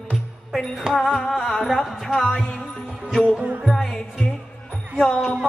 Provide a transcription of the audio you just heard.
เป็นข้ารับใช้ อยู่ใกล้ชิด ยอม